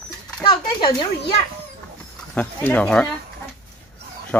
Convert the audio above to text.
要跟小牛一样。来，一小盘。